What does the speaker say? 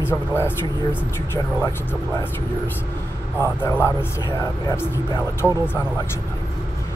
Over the last 2 years and two general elections over the last 2 years that allowed us to have absentee ballot totals on election night.